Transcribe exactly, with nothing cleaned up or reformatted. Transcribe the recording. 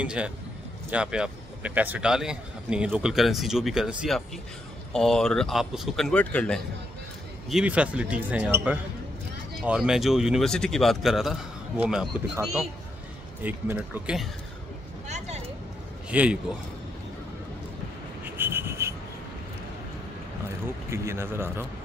है जहाँ पे आप अपने पैसे डालें, अपनी लोकल करेंसी, जो भी करेंसी आपकी, और आप उसको कन्वर्ट कर लें। ये भी फैसिलिटीज़ हैं यहाँ पर। और मैं जो यूनिवर्सिटी की बात कर रहा था वो मैं आपको दिखाता हूँ, एक मिनट रुके। Here you go. I hope कि ये नज़र आ रहा हो।